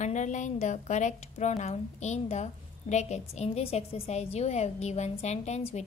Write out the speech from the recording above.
Underline the correct pronoun in the brackets. In this exercise, you have given sentence with